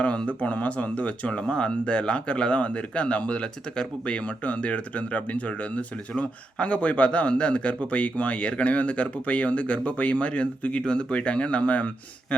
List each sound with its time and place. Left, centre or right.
0.0 s speech: left